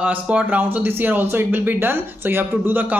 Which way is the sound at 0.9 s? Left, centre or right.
Right.